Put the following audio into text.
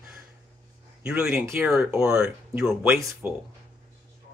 You really didn't care, or you were wasteful.